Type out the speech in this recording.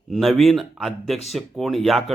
नवीन अध्यक्ष कोण याकडे.